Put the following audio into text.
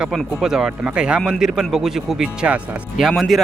पण खूपच आवडतं. माका ह्या मंदिर पण बघूची खूप इच्छा असा. ह्या मंदिर.